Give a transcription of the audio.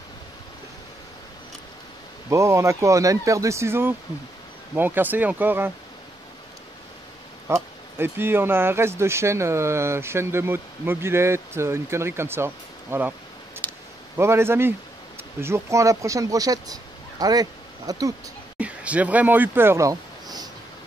Bon, on a quoi? On a une paire de ciseaux. Bon, cassé encore, hein. Ah, et puis on a un reste de chaîne, chaîne de mobilette, une connerie comme ça. Voilà. Bon bah les amis, je vous reprends à la prochaine brochette. Allez, à toutes. J'ai vraiment eu peur là.